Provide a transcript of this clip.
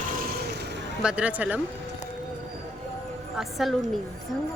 భద్రాచలం. అసలు నిజంగా.